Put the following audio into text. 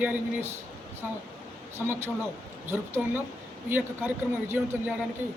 Engineers సమక్షంలో జరుపుతూ ఉన్నాం. ఈ యొక్క కార్యక్రమం విజయవంతం చేయడానికి.